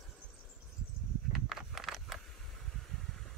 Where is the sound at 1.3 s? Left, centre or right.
Centre.